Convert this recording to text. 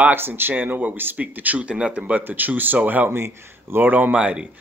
Boxing channel where we speak the truth and nothing but the truth, so help me, Lord Almighty.